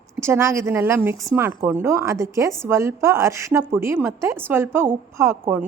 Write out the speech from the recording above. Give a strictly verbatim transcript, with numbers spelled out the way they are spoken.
ಚೆನ್ನಾಗಿ ಇದನ್ನೆಲ್ಲ ಮಿಕ್ಸ್ ಮಾಡಿಕೊಂಡು ಅದಕ್ಕೆ ಸ್ವಲ್ಪ ಅರಿಶಿನ ಪುಡಿ ಮತ್ತು ಸ್ವಲ್ಪ ಉಪ್ಪು ಹಾಕ್ಕೊಂಡು.